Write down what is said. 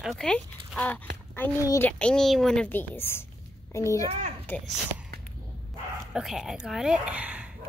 Okay. I need one of these. I need this. Okay, I got it.